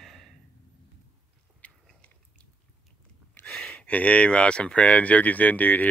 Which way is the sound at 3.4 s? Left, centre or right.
Centre.